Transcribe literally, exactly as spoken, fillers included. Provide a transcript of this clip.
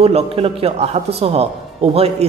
ଲକ୍ଷ ଲକ୍ଷ ଆହତ ସହ ଉଭୟ।